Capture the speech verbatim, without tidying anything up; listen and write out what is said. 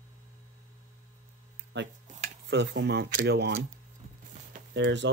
Like for the phone mount to go on. There's